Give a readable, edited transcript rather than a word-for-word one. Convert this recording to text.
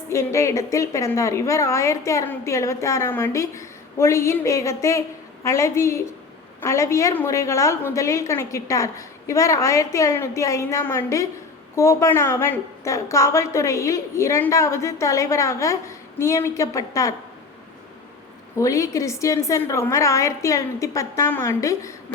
என்ற இடத்தில் பிறந்தார். இவர் 1676ஆம் ஆண்டு ஒளியின் வேகத்தை அளவியற் முறைகளால் முதலில் கணக்கிட்டார். இவர் 1705ஆம் ஆண்டு கோபனாவன் காவல்துறையில் இரண்டாவது தலைவராக நியமிக்கப்பட்டார். ஒளி கிறிஸ்டியன்சன் ரோமர் 1710ஆம் ஆண்டு.